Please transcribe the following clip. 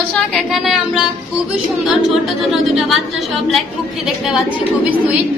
দর্শক, এখানে আমরা খুবই সুন্দর ছোট ছোট দুটো বাচ্চা সব ব্ল্যাক মুখী দেখতে পাচ্ছি, খুবই সুইট।